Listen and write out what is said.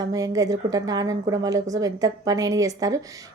సమయంగా ఎదుర్కొంటారు. నాన్న అనుకున్న వాళ్ళ కోసం ఎంత పనైనా చేస్తారు.